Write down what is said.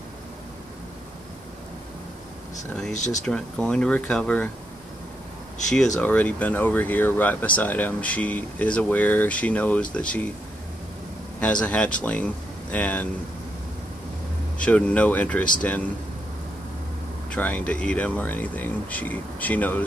So he's just going to recover. She has already been over here right beside him. She is aware. She knows that she has a hatchling and showed no interest in trying to eat him or anything. She knows.